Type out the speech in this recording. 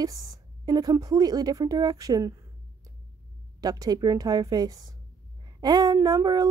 In a completely different direction. Duct tape your entire face. And number